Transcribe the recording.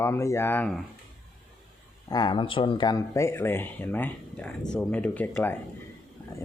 ร้อมหรือยัง มันชนกันเป๊ะเลยเห็นไหมเดี๋ยวซูมให้ดูใกล้ๆ